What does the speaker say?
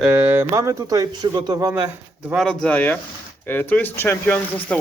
Mamy tutaj przygotowane dwa rodzaje. Tu jest Champion, został.